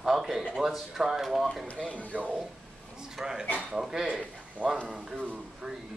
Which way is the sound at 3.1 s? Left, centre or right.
Centre.